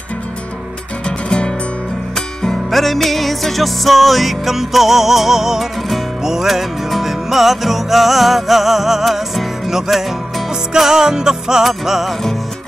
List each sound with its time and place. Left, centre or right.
1.0 s music: centre
2.1 s music: centre